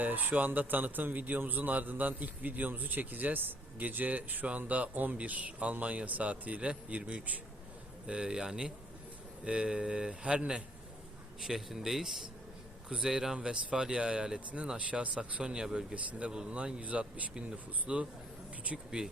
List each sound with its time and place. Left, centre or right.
0.0 s a man's voice: right
11.3 s speech: centre
12.9 s speech: centre
14.8 s speech: right; by 16.0 s centre
16.1 s speech: right
17.8 s speech: right